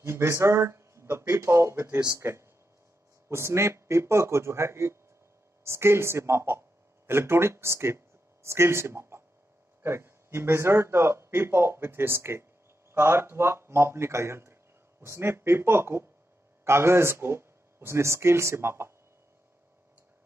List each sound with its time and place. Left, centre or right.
0.0 s speech: right